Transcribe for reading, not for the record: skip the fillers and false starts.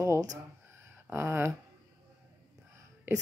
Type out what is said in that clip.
Old. It's